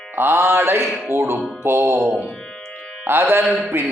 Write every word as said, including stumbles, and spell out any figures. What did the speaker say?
ஆடை உடுப்போம். அதன் பின்.